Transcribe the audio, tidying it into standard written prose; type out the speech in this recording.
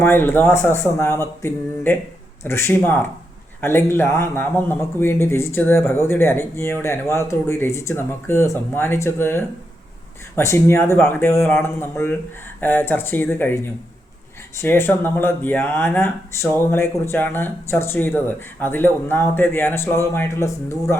ലളിതാസഹസ്രനാമത്തിന്റെ ഋഷിമാർ, അല്ലെങ്കിൽ ആ നാമം നമുക്ക് വേണ്ടി രചിച്ചത്, ഭഗവതിയുടെ അനുജ്ഞയോടെ അനുവാദത്തോട് രചിച്ച് നമുക്ക് സമ്മാനിച്ചത് വശിന്യാദി വാഗ്ദേവതകളാണെന്ന് നമ്മൾ ചർച്ച ചെയ്ത് കഴിഞ്ഞു. ശേഷം നമ്മൾ ധ്യാന ശ്ലോകങ്ങളെക്കുറിച്ചാണ് ചർച്ച ചെയ്തത്. അതിൽ ഒന്നാമത്തെ ധ്യാന ശ്ലോകമായിട്ടുള്ള സിന്ദൂര.